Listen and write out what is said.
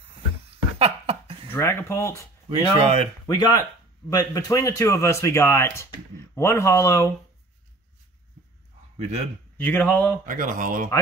Dragapult. We tried. We got, but between the two of us, we got one holo. We did. Did you get a holo? I got a holo.